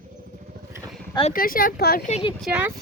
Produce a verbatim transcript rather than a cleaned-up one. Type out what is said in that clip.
Arkadaşlar, parka gideceğiz.